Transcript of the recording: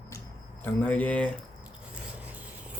닭날개.